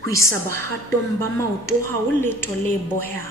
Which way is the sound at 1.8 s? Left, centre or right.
Centre.